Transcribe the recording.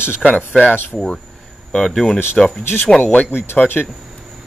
This is kind of fast for doing this stuff. You just want to lightly touch it.